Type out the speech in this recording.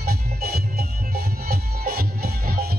(no speech)